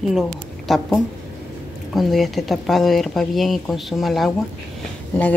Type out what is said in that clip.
Lo tapo. Cuando ya esté tapado, hierva bien y consuma el agua. Le